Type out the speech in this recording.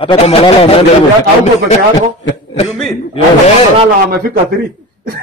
Hata kwa Malala wameenda hivyo. Hauko peke yako. You mean? Hata Malala wamefika 3.